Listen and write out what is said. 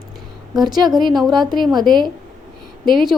घरच्या घरी नवरात्रीमध्ये देवीची.